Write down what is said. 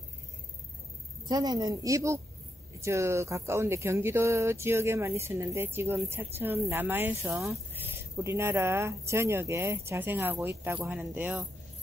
전에는 이북 가까운데 경기도 지역에만 있었는데 지금 차츰 남하에서 우리나라 전역에 자생하고 있다고 하는데요.